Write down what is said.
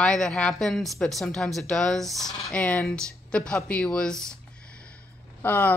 That happens, but sometimes it does. And the puppy was